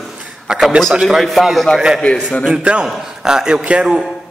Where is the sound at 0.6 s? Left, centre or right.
Centre.